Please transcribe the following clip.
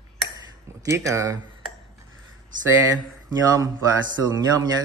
Một chiếc xe nhôm và sườn nhôm nha.